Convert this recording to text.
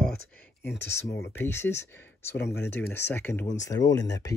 Into smaller pieces. That's what I'm going to do in a second once they're all in their pieces.